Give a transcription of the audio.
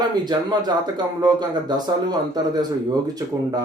మీ జన్మ జాతకంలో కనుక దశలు అంతర్దశలు యోగించకుండా.